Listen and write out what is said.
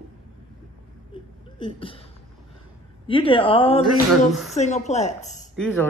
You did all these little single plaits. These are.